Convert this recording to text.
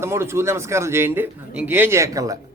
13 సూర్య నమస్కారాలు చేయండి, ఇంకేం చేయక్కర్లా.